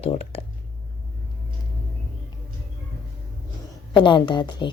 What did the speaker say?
കൊടുക്കുക. അപ്പം ഞാൻ എന്താ അതിലേക്ക്